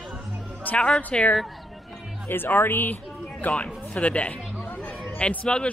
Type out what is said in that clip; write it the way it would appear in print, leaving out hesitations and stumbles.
Tower of Terror is already gone for the day. And Smuggler's